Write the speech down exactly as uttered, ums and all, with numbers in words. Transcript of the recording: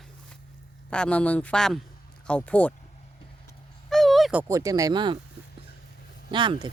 พามาเมืองฟาร์มข้าวโพด โอ้ยข้าวโพดจังไดมา งามแต่